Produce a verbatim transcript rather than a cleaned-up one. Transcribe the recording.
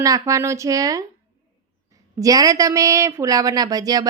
નાખવાનો છે. જ્યારે તમે ફુલાવરના ભજીયા.